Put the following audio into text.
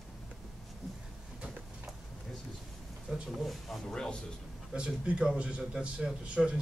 This is That's a lot. on the rail system. That's in peak hours, is at that's 13.